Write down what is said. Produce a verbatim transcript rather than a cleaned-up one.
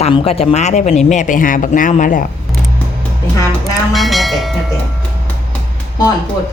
ตำก็จะมาได้วันนี้แม่ไปหาบักนาวมาแล้ว ไปหาบักนาวมาเหือแตกเหือแตก ฮ้อนโพด